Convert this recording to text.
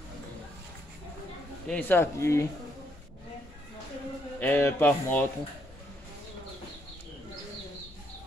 Tem isso aqui. É para moto.